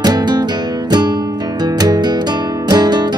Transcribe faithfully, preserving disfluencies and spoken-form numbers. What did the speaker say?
(no speech)